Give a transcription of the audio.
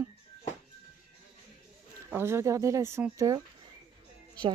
Alors, j'ai regardé la senteur. J'ai